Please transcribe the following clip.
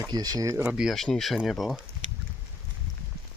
Jakie się robi jaśniejsze niebo.